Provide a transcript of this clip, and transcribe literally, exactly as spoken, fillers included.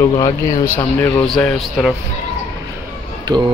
लोग आ गए हैं, सामने रोज़ा है उस तरफ। तो।